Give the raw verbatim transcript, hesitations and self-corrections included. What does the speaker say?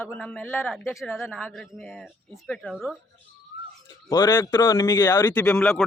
ಹಾಗೂ ನಮ್ಮೆಲ್ಲರ ಅಧ್ಯಕ್ಷರಾದ ನಾಗರಾಜ್ ಮೇ ಇನ್ಸ್ಪೆಕ್ಟರ್ ಅವರು. ಪೌರಾಯುಕ್ತರು ನಿಮಗೆ ಯಾವ ರೀತಿ ಬೆಂಬಲ.